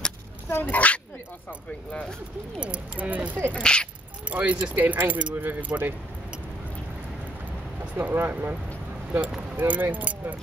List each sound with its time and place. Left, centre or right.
0.5 s speech: left
2.6 s speech: right
3.5 s speech: centre
4.3 s speech: right
7.8 s speech: right
9.6 s speech: right